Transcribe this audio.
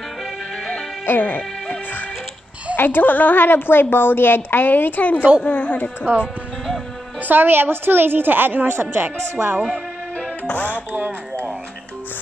I don't know how to play Baldi. I every time don't know how to. Oh. Sorry, I was too lazy to add more subjects. Wow. Problem one.